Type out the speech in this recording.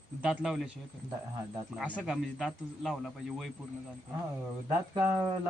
दात लावल्याशिवाय का? हा, दात असं का? म्हणजे दात लावला पाहिजे, वय पूर्ण झालं पाहिजे? हा, दात का?